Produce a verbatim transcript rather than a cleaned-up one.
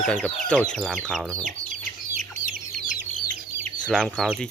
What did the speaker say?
กันกับเจ้าฉลามขาวนะครับ ฉลามขาวที่